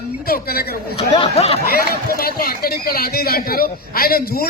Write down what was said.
అంతా ఒక్క దగ్గర కూర్చోరు. లేనప్పుడు మాత్రం అక్కడిక్కడ అది ఇది అంటారు. ఆయన.